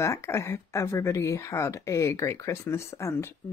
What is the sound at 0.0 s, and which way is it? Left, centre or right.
Speech, left.